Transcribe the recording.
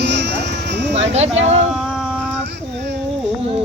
मांडवाच्या.